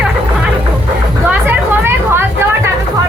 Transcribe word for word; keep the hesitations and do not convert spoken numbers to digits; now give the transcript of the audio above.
দশের কমে ঘর দেওয়া টাকা ঘর।